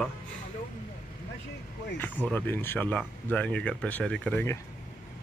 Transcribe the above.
और अभी इंशाल्लाह जाएंगे घर पे, सहरी करेंगे।